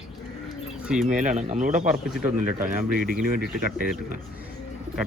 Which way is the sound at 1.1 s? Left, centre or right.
Right.